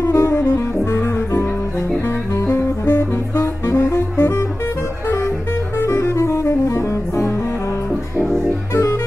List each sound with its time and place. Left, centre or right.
0.0 s music: left
2.4 s saxophone: left
5.8 s saxophone: left